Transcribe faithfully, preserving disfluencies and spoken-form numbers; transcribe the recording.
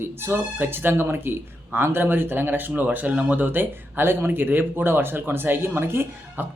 So ఖచ్చితంగా మనకి ఆంధ్ర మరియు తెలంగాణ రాష్ట్రంలో వర్షాలు నమోదవుతాయి. అలాగే మనకి రేపు కూడా వర్షాలు కొనసాగి మనకి.